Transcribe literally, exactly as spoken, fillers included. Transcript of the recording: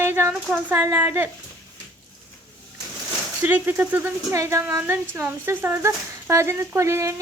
Heyecanı konserlerde sürekli katıldığım için heyecanlandığım için olmuştur. Sana da verdiğiniz kolyelerini.